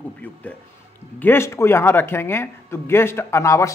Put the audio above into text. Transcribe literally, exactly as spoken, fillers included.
उपयुक्त है। गेस्ट को यहाँ रखेंगे तो गेस्ट अनावश्यक।